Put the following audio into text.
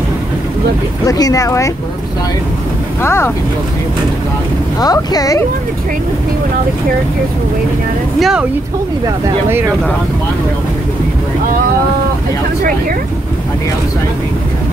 Looking that way? Side. Oh. You'll see it from the top. Okay. Were you on the train with me when all the characters were waving at us? No, you told me about that later, though. On the monorail through the beam right here. Oh, it comes right here? On the outside beam.